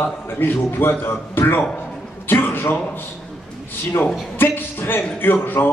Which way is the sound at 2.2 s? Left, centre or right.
Left.